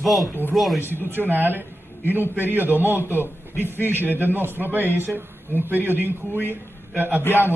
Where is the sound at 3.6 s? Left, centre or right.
Left.